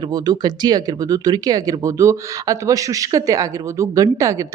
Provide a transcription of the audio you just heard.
ಆಗಿರ್ಬೋದು, ಕಜ್ಜಿ ಆಗಿರ್ಬೋದು, ತುರಿಕೆ ಆಗಿರ್ಬೋದು, ಅಥವಾ ಶುಷ್ಕತೆ ಆಗಿರ್ಬೋದು, ಗಂಟಾಗಿರ್ತಕ್ಕಂಥ.